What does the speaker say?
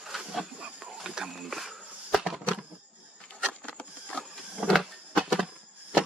Kita mundur.